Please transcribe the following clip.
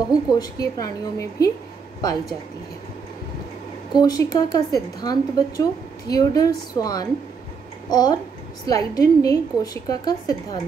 बहुकोशिकीय प्राणियों में भी पाई जाती है। कोशिका का सिद्धांत बच्चों, थियोडर स्वान और स्लाइडन ने कोशिका का सिद्धांत।